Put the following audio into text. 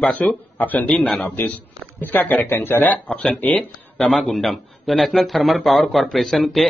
Basu, option D none of this. इसका correct answer है option A Ramagundam. जो national thermal power corporation के